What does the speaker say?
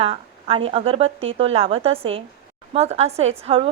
आणि अगरबत्ती तो लावत असे. मग असेच हळू.